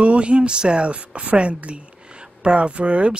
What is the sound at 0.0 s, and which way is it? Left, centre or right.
Speech, right.